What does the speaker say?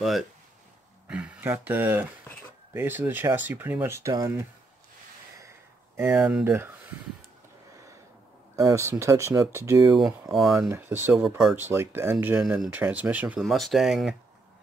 But got the base of the chassis pretty much done, and I have some touching up to do on the silver parts like the engine and the transmission for the Mustang.